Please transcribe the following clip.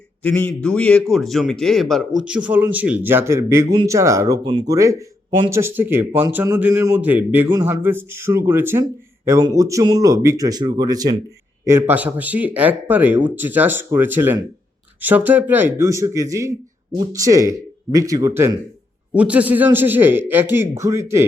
তিনি 2 একর জমিতে এবার উচ্চ ফলনশীল জাতের বেগুন চারা রোপণ করে 50 থেকে 55 দিনের মধ্যে বেগুন হারভেস্ট শুরু করেছেন এবং উচ্চ মূল্য বিক্রয় শুরু করেছেন। এর পাশাপাশি এক পারে উচ্ছে চাষ করেছিলেন। সপ্তাহে প্রায় 200 কেজি উচ্ছে বিক্রি করতেন। উচ্ছে সিজন শেষে একই ঘুড়িতে।